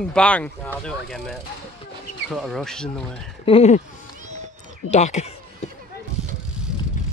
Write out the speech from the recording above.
Bang. No, I'll do it again, mate. Got a roches in the way. Duck.